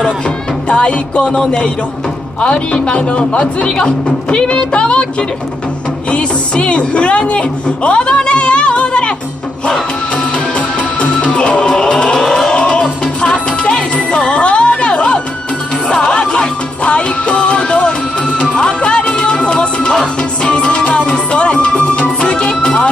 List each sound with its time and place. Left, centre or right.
0.7 s a woman's voice: left
6.0 s speech: left
9.7 s music: left
12.2 s music: centre
12.5 s music: left